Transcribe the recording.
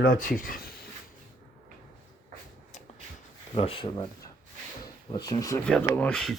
Locik. Proszę bardzo. Zobaczymy sobie wiadomości.